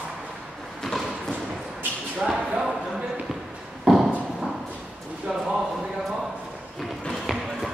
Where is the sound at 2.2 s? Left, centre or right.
Centre.